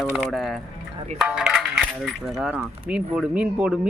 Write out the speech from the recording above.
அவளோட அருள் பிரகாரம் மீன் போடு, மீன் போடு.